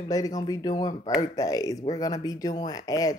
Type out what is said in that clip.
Lady gonna be doing birthdays. We're gonna be doing addresses.